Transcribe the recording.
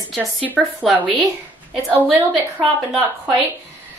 Just super flowy. It's a little bit cropped, but not quite.